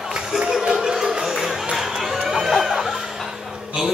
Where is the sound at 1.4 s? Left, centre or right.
Centre.